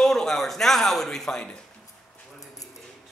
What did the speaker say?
Total hours. Now how would we find it? Wouldn't it be 8?